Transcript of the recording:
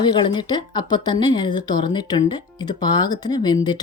ആവി കളഞ്ഞിട്ട് അപ്പം തന്നെ ഞാനിത് തുറന്നിട്ടുണ്ട്. ഇത് പാകത്തിന് വെന്തിട്ടുണ്ട്.